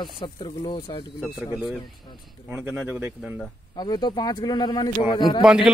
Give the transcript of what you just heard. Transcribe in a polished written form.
70 kilo, 60 kilo. 70 kilo. ہن کنا چکدے اک دن دا؟ अब ये तो 5 किलो नरमा नहीं चुगा जा रहा है। 5 किलो।